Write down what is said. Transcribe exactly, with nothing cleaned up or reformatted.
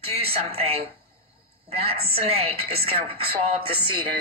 Do something, that snake is going to swallow up the seed and.